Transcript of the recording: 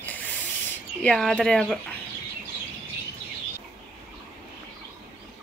ꯌꯥꯗ꯭ꯔꯦꯕ꯫